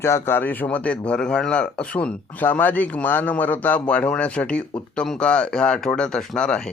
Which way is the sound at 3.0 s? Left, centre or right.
Left.